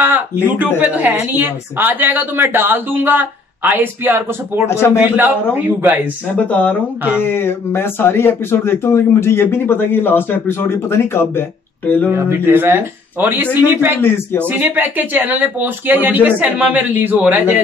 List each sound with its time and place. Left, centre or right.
0.0 s speech: right
4.6 s speech: left
4.9 s speech: right
6.4 s speech: left
11.8 s speech: left
12.3 s speech: right